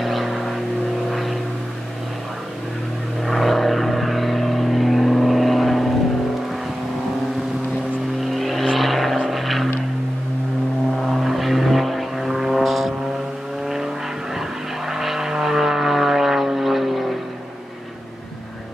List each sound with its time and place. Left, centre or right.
0.0 s vehicle: centre
3.3 s vehicle: centre
8.2 s vehicle: centre
11.1 s vehicle: centre